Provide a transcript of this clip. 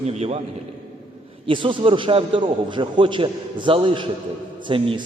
В Євангелії. Ісус вирушає в дорогу, вже хоче залишити це місце.